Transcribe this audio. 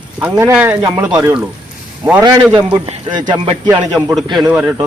അങ്ങനെ നമ്മൾ പറയുള്ളൂ. മൊറയാണ് ചെമ്പട്ടിയാണ് ചെമ്പുടുക്കാണ് പറഞ്ഞിട്ടോ.